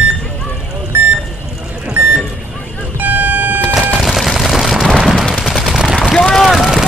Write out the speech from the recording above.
Going on!